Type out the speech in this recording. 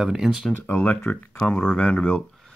Have an instant electric Commodore Vanderbilt.